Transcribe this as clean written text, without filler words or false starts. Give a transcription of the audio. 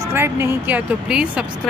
Subscribe नहीं किया तो प्लीज़ सब्सक्राइब।